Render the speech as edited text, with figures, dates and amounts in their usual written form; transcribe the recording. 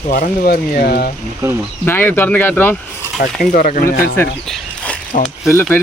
திறந்து பாருங்கய்யா. நாங்கள் திறந்து காட்டுறோம். டக்குன்னு திறக்கணும். பெருசாக இருக்கு. வெளில.